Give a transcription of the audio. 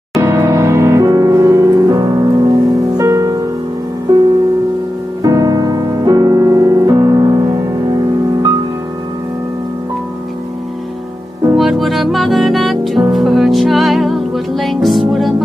What would a mother not do for her child? What lengths would a